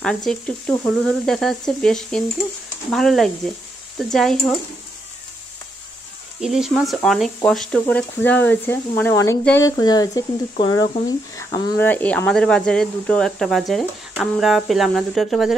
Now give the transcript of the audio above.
আর যে একটু একটু হলুদ হলুদ দেখা যাচ্ছে, বেশ কিন্তু ভালো লাগছে। তো যাই হোক, ইলিশ মাছ অনেক কষ্ট করে খোঁজা হয়েছে, মানে অনেক জায়গায় খোঁজা হয়েছে, কিন্তু কোনো রকমই আমরা আমাদের বাজারে দুটো একটা বাজারে আমরা পেলাম না। দুটো একটা বাজারে।